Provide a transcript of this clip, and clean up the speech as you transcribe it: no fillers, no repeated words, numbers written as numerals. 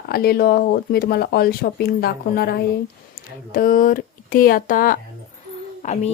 आलेलो आहोत. मी तुम्हाला ऑल शॉपिंग दाखवणार आहे. तर इथे आता आम्ही.